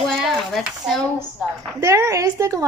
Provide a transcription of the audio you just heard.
Wow, that's so... There is the